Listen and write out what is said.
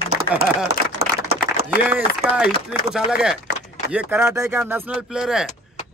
ये इसका हिस्ट्री कुछ अलग है। ये कराटे का नेशनल प्लेयर है।